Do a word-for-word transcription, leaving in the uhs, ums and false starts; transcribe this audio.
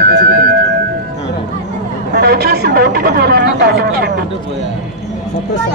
దయచేసి భౌతిక దూరాన్ని పాటించండి.